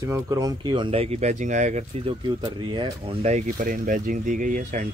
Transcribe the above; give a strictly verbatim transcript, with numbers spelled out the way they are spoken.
इसमें क्रोम की हुंडई की बैजिंग आया करती जो कि उतर रही है, हुंडई की पर इन बैजिंग दी गई है।